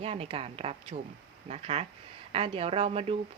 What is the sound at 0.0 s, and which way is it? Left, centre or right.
Speech, right.